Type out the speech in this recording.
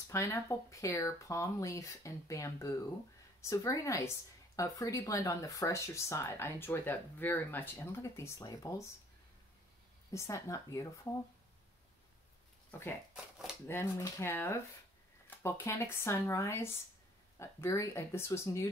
Pineapple, pear, palm leaf, and bamboo. So very nice. A fruity blend on the fresher side. I enjoyed that very much. And look at these labels. Is that not beautiful? Okay, then we have Volcanic Sunrise. This was new.